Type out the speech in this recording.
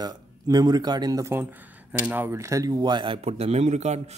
Memory card in the phone, and I will tell you why I put the memory card.